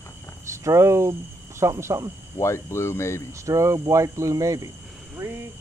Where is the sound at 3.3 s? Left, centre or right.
Right.